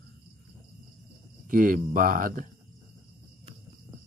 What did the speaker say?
के बाद।